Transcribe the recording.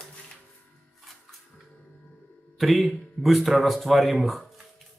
3 быстро растворимых.